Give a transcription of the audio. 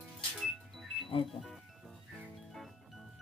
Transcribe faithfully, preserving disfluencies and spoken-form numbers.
Ito.